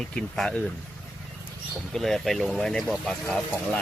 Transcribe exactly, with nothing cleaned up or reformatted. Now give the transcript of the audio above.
กินปลาอื่น ผมก็เลยไปลงไว้ในบ่อปลาคาร์ฟของเรา